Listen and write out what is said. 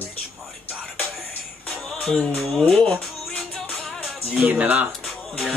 โอ้โห ยีนไหมล่ะ